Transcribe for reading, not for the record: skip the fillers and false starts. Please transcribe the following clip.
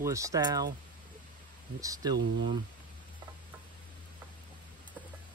Listowel. It's still warm.